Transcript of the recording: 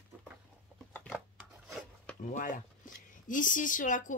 Voilà. Ici, sur la